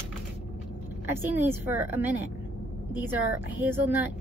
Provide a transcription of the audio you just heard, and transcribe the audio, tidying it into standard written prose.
I've seen these for a minute. These are hazelnut